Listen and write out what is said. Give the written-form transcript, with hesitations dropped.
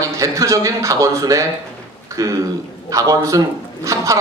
대표적인 박원순의 그 박원순.